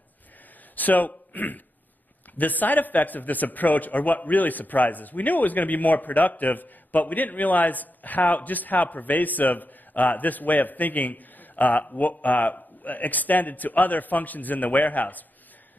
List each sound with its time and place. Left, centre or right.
0.7 s a man's voice: left